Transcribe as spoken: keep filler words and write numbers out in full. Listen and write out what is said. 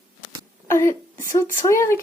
Ale co, co ja.